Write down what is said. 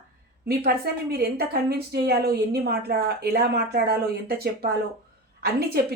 మీ పర్సన్ని మీరు ఎంత కన్విన్స్ చేయాలో, ఎలా మాట్లాడాలో, ఎంత చెప్పాలో అన్నీ చెప్పి.